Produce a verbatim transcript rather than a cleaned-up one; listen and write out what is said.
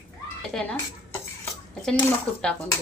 याच्यात आहे ना, याच्यात निम्मं कूट टाकून घेऊ.